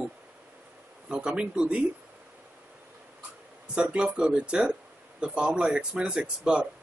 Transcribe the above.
Now coming to the circle of curvature, the formula x minus x bar.